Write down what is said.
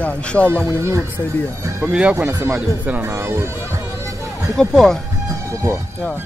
Inshallah Mwenyezi Mungu akusaidia. Familia yako inasemaje kuhusiana na wewe? Iko poa. Iko poa. Yeah.